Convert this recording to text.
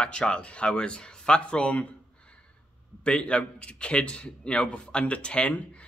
Fat child. I was fat from kid, you know, under 10.